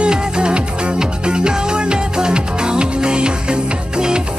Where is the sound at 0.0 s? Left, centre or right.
Right.